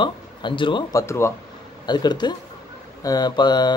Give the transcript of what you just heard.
5 ரூபா, 10 ரூபா. அதுக்கடுத்து.